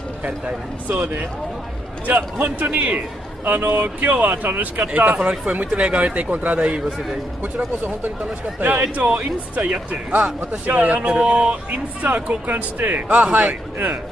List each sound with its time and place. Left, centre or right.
0.2 s speech: right
2.6 s speech: right
5.3 s speech: centre
8.5 s speech: right
12.0 s speech: right